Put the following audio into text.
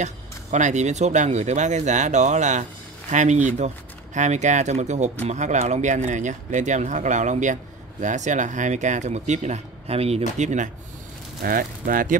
Con này thì bên shop đang gửi tới bác cái giá đó là 20.000 thôi, 20k cho một cái hộp hắc lào long ben như này nhá. Lên cho em là hắc lào long ben, giá sẽ là 20k cho một tiếp như này, 20.000 cho một tiếp như này. Đấy, và tiếp.